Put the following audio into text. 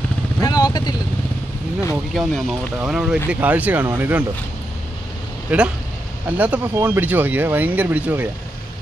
ഞാൻ നോക്കത്തില്ല. നിന്നെ നോക്കിക്കാവുന്ന ഞാൻ നോക്കട്ടെ. അവനവിടെ വലിയ കാഴ്ച കാണുവാണ്. ഇതുണ്ടോ എടാ, അല്ലാത്തപ്പോൾ ഫോൺ പിടിച്ചു പറിക്കുക, ഭയങ്കര പിടിച്ചു പറിയാ.